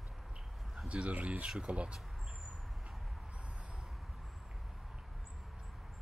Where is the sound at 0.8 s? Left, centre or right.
Right.